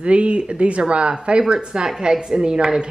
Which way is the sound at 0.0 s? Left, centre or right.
Right.